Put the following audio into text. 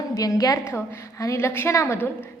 व्यंग्यार्थ आणि लक्षणामधून.